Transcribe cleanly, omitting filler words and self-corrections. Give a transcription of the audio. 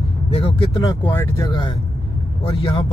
देखो कितना क्वाइट जगह है और यहाँ।